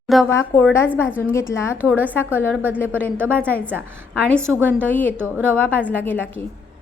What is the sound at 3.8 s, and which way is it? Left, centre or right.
Speech, centre.